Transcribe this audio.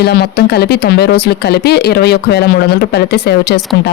ఇలా మొత్తం కలిపి 90 రోజులకు కలిపి 21,300 రూపాయలు అయితే సేవ్ చేసుకుంటాం.